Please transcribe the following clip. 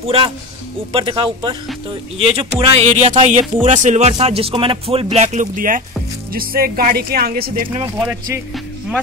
पूरा ऊपर दिखा ऊपर, तो ये जो पूरा एरिया था ये पूरा सिल्वर था, जिसको मैंने full black look दिया है, जिससे गाड़ी के आगे से देखने में बहुत अच्छी मस्त।